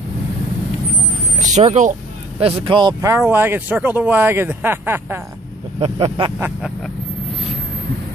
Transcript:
Circle. This is called Power Wagon. Circle the Wagon.